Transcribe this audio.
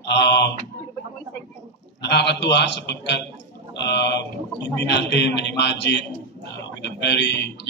Nakakatuwa sapagkat hindi natin na-imagine with a very